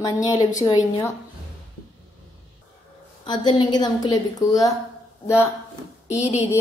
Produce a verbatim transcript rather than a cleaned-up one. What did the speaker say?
മഞ്ഞ ലഭിച്ചു കഴിഞ്ഞു. അതല്ലെങ്കിൽ നമുക്ക് ലഭിക്കുക ദാ ഈ രീതി.